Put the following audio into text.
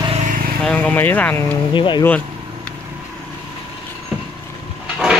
Đây, có mấy dàn như vậy luôn.